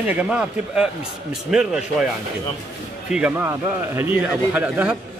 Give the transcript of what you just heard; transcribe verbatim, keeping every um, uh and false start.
يا جماعة بتبقى مس- مسمره شوية عن كده. في جماعة بقى هليل أبو حلق ذهب.